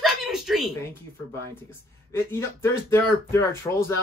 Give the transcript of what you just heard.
Revenue stream. Thank you for buying tickets. You know, there are trolls out.